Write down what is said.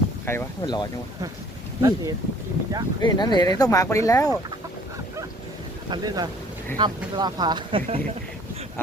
ใครวะมันหล่อจังวะ นัทเดชคีมิยะ เฮ้ยนั่นเองต้องหมากปรินแล้ว อันนี้นะอ้ำพัชราภา